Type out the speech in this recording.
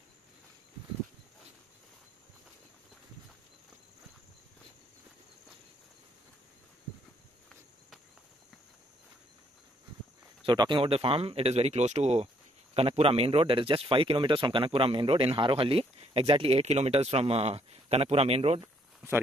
So talking about the farm, it is very close to Kanakapura main road. That is just 5 kilometers from Kanakapura main road in Harohalli. Exactly 8 kilometers from Kanakapura main road. Sorry.